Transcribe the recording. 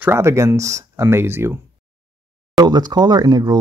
Extravagance amaze you. So let's call our integral